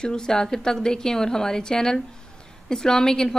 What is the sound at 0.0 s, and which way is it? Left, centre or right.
A woman's voice, centre.